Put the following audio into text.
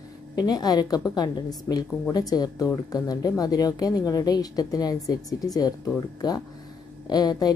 പിന്നെ അര cup contents മിൽക്കും കൂടെ ചേർത്ത് കൊടുക്കുന്നുണ്ട്. മധുരമൊക്കെ നിങ്ങളുടെ ഇഷ്ടത്തിനനുസരിച്ചിട്ട് ചേർത്ത് കൊടുക്കുക.